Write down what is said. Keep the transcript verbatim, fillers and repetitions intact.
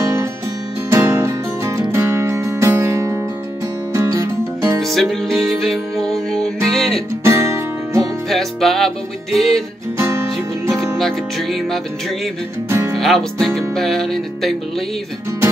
They said we leave in one more minute. One passed by, but we didn't. You were looking like a dream I've been dreaming. I was thinking about anything believing.